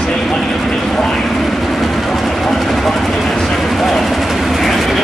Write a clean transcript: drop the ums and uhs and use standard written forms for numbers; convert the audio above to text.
Lining up to his right. From the Parker property in that second row. As we go.